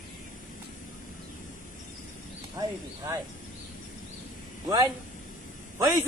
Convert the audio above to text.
High রে high. Wine হয়েছে।